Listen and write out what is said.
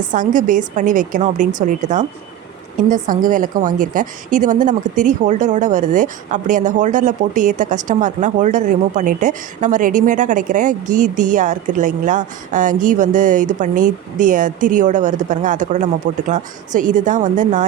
சங்கு பேஸ் பண்ணி வைக்கணும் அப்படின்னு சொல்லிட்டு தான் இந்த சங்கு விளக்கும் வாங்கியிருக்கேன். இது வந்து நமக்கு திரி ஹோல்டரோடு வருது. அப்படி அந்த ஹோல்டரில் போட்டு ஏற்ற கஷ்டமாக இருக்குன்னா ஹோல்டர் ரிமூவ் பண்ணிவிட்டு நம்ம ரெடிமேடாக கிடைக்கிற கீ தீயா இருக்குது இல்லைங்களா, கீ வந்து இது பண்ணி திரியோடு வருது பாருங்கள், அதை கூட நம்ம போட்டுக்கலாம். ஸோ இதுதான் வந்து நான்.